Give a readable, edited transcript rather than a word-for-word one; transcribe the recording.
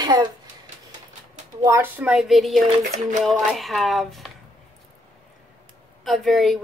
Have watched my videos, you know I have a very